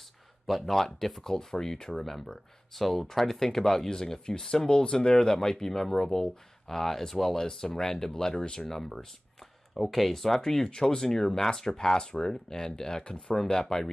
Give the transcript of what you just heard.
but not difficult for you to remember. So try to think about using a few symbols in there that might be memorable, as well as some random letters or numbers. Okay, so after you've chosen your master password and confirmed that by